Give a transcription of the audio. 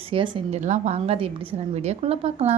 ஈஸியாக செஞ்சிடலாம். வாங்க அது எப்படி செய்யலாம்னு வீடியோக்குள்ளே பார்க்கலாம்.